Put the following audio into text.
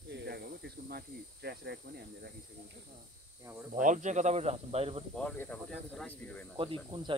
भएको त्यसको माथि ट्र्यास ऱ्याक पनि हामीले राखिसकेको छौँ। त्यहाँबाट भल्भ चाहिँ कताबाट राख्छौँ? बाहिरपट्टि? भल्भ यतापट्टि स्पिलवेमा। कति कुन?